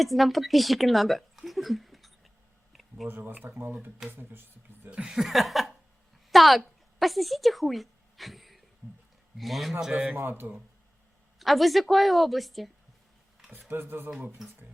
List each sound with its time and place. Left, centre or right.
0.0 s speech: centre
3.1 s speech: right
4.9 s a woman's voice: centre
9.9 s a man's voice: right
10.2 s speech: right
11.3 s a woman's voice: centre
13.7 s speech: right
14.1 s speech: centre